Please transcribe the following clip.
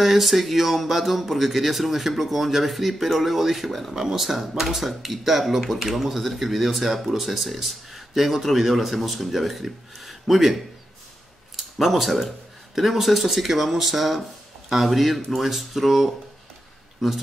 JS-button porque quería hacer un ejemplo con JavaScript, pero luego dije, bueno, vamos a quitarlo porque vamos a hacer que el video sea puro CSS. Ya en otro video lo hacemos con JavaScript. Muy bien, vamos a ver. Tenemos esto, así que vamos a abrir nuestro